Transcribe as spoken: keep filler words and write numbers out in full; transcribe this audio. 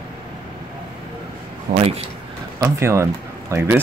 Like, I'm feeling like this.